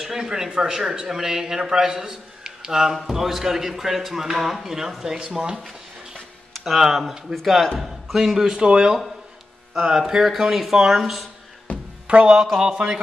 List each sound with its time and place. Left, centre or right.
0.0 s speech: centre
6.6 s a man's voice: centre
12.1 s speech: right
12.5 s speech: centre